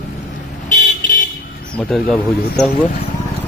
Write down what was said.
मटर का भोज होता हुआ।